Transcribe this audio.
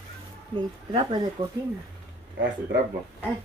Mi trapo de cocina. Ah, su trapo.